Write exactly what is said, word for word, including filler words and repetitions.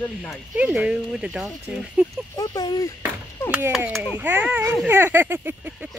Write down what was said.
Hello, the dog too. Hi, buddy. Yay! Hi.